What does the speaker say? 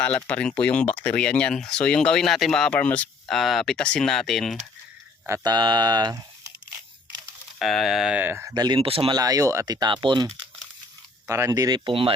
Kalat pa rin po yung bakterya niyan. So yung gawin natin mga farmers, pitasin natin at dalhin po sa malayo at itapon para hindi rin po.